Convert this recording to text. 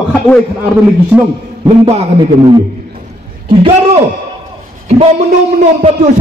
11, 12 tylli ki shnong lyngba kane ka MoU. Ki Garo kiba mynno mynno ym pat ju